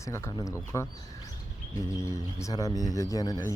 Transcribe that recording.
생각하는 것과 이 사람이 얘기하는.